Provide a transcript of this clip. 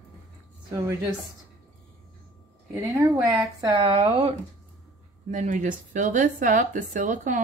So we're just getting our wax out, and then we just fill this up, the silicone.